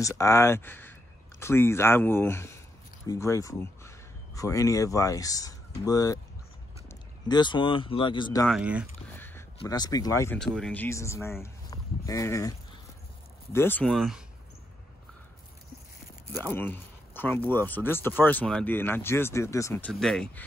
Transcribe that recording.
I will be grateful for any advice. But this one, like, it's dying. But I speak life into it in Jesus' name. And this one, that one crumble up. So this is the first one I did, and I just did this one today.